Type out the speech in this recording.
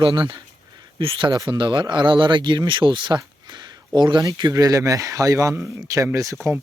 Buranın üst tarafında var. Aralara girmiş olsa organik gübreleme, hayvan kemresi, kompost.